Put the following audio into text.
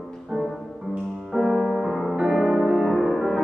(no speech)